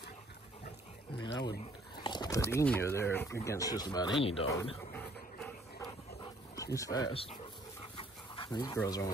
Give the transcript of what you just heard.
I mean, I would put Enyo there against just about any dog. She's fast. These girls are